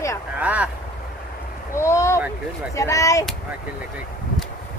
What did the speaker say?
เนี่ย โอ้ ไม่ขึ้น เสียดาย ไม่ขึ้นเล็กๆ